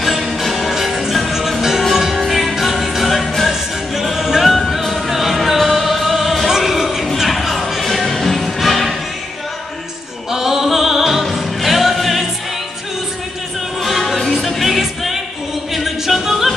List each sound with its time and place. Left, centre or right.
0.0 s music: centre
10.3 s music: centre
13.8 s music: centre